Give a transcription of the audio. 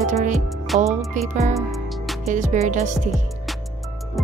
Literally old paper. It is very dusty.